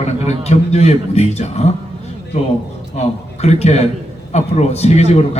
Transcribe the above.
하는 그런 격려의 무대이자 또 그렇게 앞으로 세계적으로.